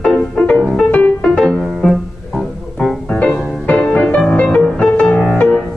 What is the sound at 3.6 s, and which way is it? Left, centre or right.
Music, left.